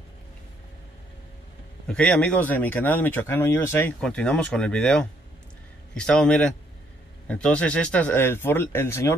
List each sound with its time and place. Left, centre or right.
1.9 s speech: centre